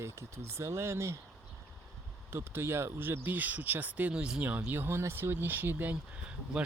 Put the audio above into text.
Які тут зелені. Тобто я вже більшу частину зняв його на сьогоднішній день.